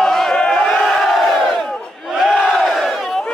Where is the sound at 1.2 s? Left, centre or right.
Centre.